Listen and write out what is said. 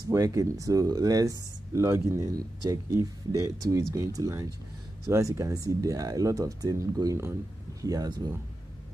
Working. So let's log in and check if the tool is going to launch. So as you can see, there are a lot of things going on here as well.